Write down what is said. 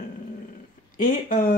Et